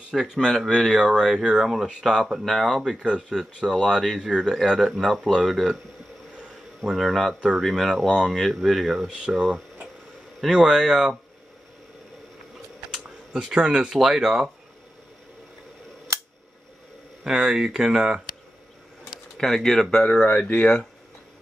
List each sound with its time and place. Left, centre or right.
0.1 s speech: centre
6.9 s speech: centre
8.1 s speech: centre
8.4 s speech: centre
9.2 s speech: centre
12.9 s speech: centre
17.2 s speech: centre
19.0 s pigeon: centre
20.0 s speech: left